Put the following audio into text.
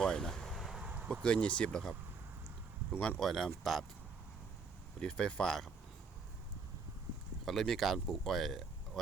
อ้อยนะ บ่เกิน20แล้วครับ โรงงานอ้อยและน้ำตาล ผลิตไฟฟ้าครับ ก็เลยมีการปลูกอ้อย